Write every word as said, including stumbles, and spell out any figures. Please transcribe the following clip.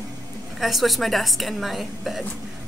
I switched my desk and my bed.